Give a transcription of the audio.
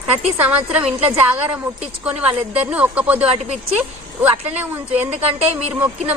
ప్రతి సంవత్సరం ఇంట్లో జాగారం ముట్టించుకొని వాళ్ళిద్దరిని ఒక్క పొద్దు అటిపించి అట్లనే ఉంచు. ఎందుకంటే మీరు మొక్కిన